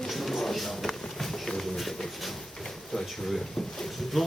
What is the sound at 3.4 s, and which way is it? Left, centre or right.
Speech, centre.